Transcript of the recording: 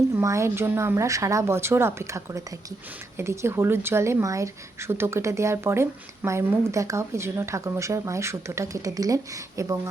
মায়ের জন্য আমরা সারা বছর অপেক্ষা করে থাকি। এদিকে হলুদ জলে মায়ের সুতো কেটে দেওয়ার পরে মায়ের মুখ দেখা হবে, এই জন্য ঠাকুরমশাই মায়ের সুতোটা কেটে দিলেন এবং।